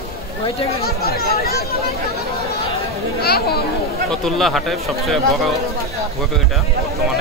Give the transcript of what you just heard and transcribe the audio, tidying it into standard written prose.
ফতুল্লা হাটের সবচেয়ে বড় গরু এটা বর্তমানে।